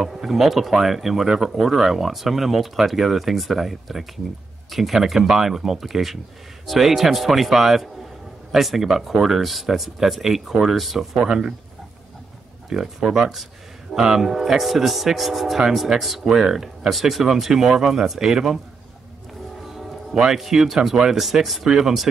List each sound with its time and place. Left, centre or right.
0.0 s speech: centre
11.2 s speech: centre
12.6 s speech: centre
19.7 s speech: centre